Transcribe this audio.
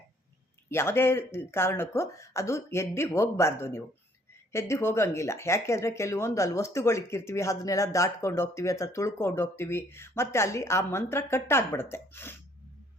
ಯಾವುದೇ ಕಾರಣಕ್ಕೂ ಅದು ಎದ್ದು ಹೋಗಬಾರ್ದು. ನೀವು ಎದ್ದು ಹೋಗೋಂಗಿಲ್ಲ. ಯಾಕೆಂದರೆ ಕೆಲವೊಂದು ಅಲ್ಲಿ ವಸ್ತುಗಳು ಇಕ್ಕಿರ್ತೀವಿ, ಅದನ್ನೆಲ್ಲ ದಾಟ್ಕೊಂಡು ಹೋಗ್ತೀವಿ ಅಥವಾ ತುಳ್ಕೊಂಡು ಹೋಗ್ತೀವಿ, ಮತ್ತು ಅಲ್ಲಿ ಆ ಮಂತ್ರ ಕಟ್ಟಾಗ್ಬಿಡುತ್ತೆ.